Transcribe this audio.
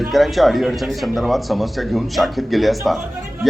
शेतकऱ्यांच्या अडीअडचणी संदर्भात समस्या घेऊन शाखेत गेले असता.